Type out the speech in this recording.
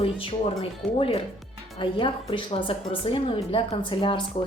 Чорний колір, а я прийшла за корзиною для канцелярського.